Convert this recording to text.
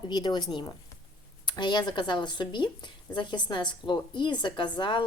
Відео зніму. Я заказала собі захисне скло і заказала.